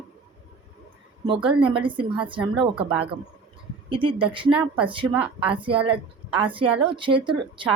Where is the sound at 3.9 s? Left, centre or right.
Centre.